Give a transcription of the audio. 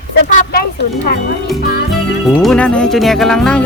สภาพใกล้สูญพันธุ์ โอ้นั่นไงจูเนียร์กำลังนั่ง